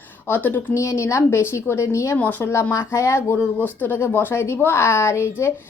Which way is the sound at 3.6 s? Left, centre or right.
Left.